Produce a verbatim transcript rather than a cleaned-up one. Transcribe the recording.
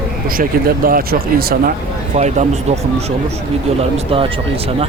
Bu şekilde daha çok insana faydamız dokunmuş olur. Videolarımız daha çok insana.